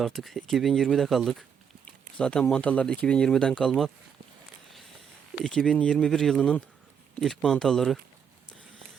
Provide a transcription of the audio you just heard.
Artık 2020'de kaldık. Zaten mantarlar 2020'den kalma. 2021 yılının ilk mantarları.